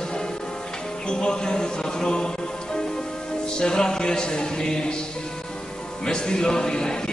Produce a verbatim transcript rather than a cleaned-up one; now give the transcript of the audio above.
Που ποτέ δεν θα βρω σε βραδιές αιχμής, μες στη λόδια.